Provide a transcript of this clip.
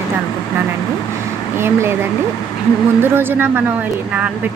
అనుకుంటున్నానండి. ఏం లేదండి, ముందు రోజున మనం నానబెట్టి.